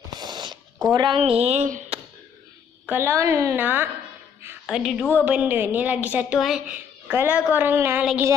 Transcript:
Korang ni kalau nak ada dua benda ni lagi satu eh. Kalau korang nak lagi.